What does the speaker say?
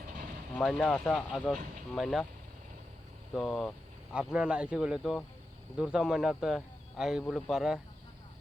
Mahina ase, August mahina. To apni khan ahise koile to dusra mahina te ahibole pare.